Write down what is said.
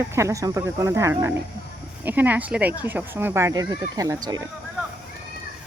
খেলা সম্পর্কে কোনো ধারণা নেই। এখানে আসলে দেখি সবসময় বার্ডের ভেতর খেলা চলে।